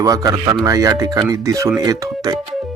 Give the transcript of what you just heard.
करताना या ठिकाणी दिसून येत होते.